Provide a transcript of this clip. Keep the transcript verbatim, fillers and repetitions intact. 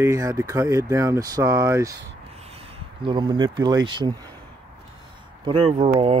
Had to cut it down to size, a little manipulation. But overall,